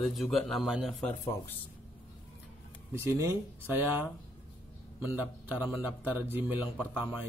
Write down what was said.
Ada juga namanya Firefox. Di sini saya cara mendaftar Gmail yang pertama.